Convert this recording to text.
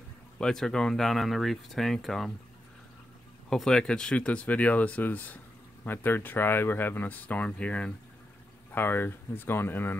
Lights are going down on the reef tank. Hopefully I could shoot this video. This is my third try. We're having a storm here and power is going in and